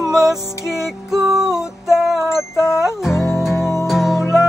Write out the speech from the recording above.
Meski ku tak tahu.